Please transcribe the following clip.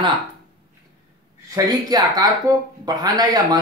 शरीर के आकार को बढ़ाना या।